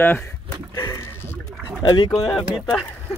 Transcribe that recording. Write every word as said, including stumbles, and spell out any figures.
A mí con esa pita.